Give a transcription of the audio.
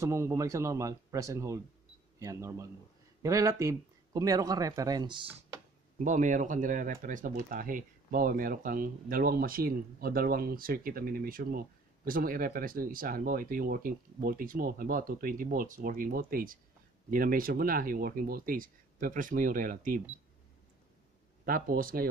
Mong bumalik sa normal, press and hold. Yan, normal mode. Yung relative, kung meron kang reference. Halimbawa, meron kang nire-reference na voltahe. Halimbawa, meron kang dalawang machine o dalawang circuit ang mini-measure mo. Gusto mo i-reference yung isa. Halimbawa, ito yung working voltage mo. Halimbawa, 220 volts working voltage. Di na-measure mo na yung working voltage. Pe-press mo yung relative. Tapos, ngayon,